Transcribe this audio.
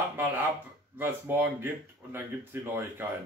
Mal ab, was morgen gibt und dann gibt's die Neuigkeiten.